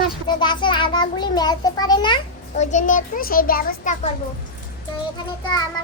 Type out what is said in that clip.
তো গাছের আগাগুলি মেলতে পারে না, ওই জন্য একটু সেই ব্যবস্থা করব। তো এখানে তো আমার।